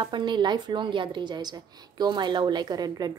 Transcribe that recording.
આપણને life long યાદ રહી જાય છે કે "Oh my love, like a red red."